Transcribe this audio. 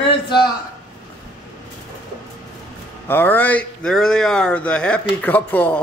All right, there they are, the happy couple.